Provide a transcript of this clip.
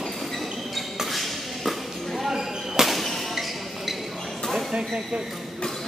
Take.